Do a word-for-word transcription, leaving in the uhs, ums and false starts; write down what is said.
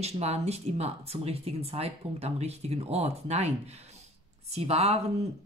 Waren nicht immer zum richtigen Zeitpunkt am richtigen Ort. Nein, sie waren